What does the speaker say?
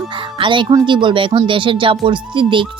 আর এখন কি বলবো, এখন দেশের যা পরিস্থিতি দেখছি।